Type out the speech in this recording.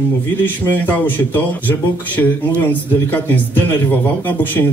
Mówiliśmy, stało się to, że Bóg się, mówiąc delikatnie, zdenerwował. No Bóg się nie